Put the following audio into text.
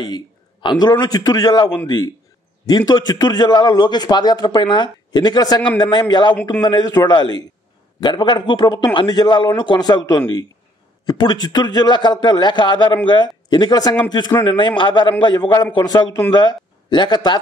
అందులోనూ చిత్తూరు జిల్లా ఉంది. దీంతో చిత్తూరు జిల్లాలో లోకేష్ పాదయాత్రపైన ఎన్నికల సంఘం నిర్ణయం ఎలా ఉంటుందనేది చూడాలి. గడప గడపకు ప్రభుత్వం అన్ని జిల్లాల్లోనూ కొనసాగుతోంది. ఇప్పుడు చిత్తూరు జిల్లా కలెక్టర్ లేఖ ఆధారంగా ఎన్నికల సంఘం తీసుకున్న నిర్ణయం ఆధారంగా యువగళం కొనసాగుతుందా లేక